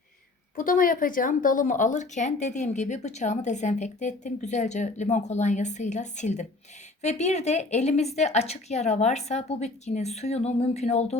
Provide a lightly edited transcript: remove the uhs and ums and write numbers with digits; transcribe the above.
Budama yapacağım dalımı alırken dediğim gibi bıçağımı dezenfekte ettim. Güzelce limon kolonyasıyla sildim. Ve bir de elimizde açık yara varsa bu bitkinin suyunu mümkün olduğu